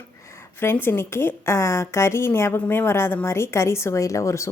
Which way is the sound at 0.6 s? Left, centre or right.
Left.